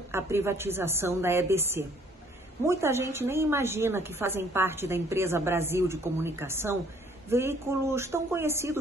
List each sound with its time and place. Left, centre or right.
0.1 s a woman's voice: centre